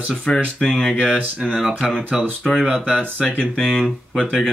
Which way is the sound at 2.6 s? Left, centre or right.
Centre.